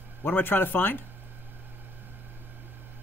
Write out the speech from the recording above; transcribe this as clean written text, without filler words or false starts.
What am I trying to find?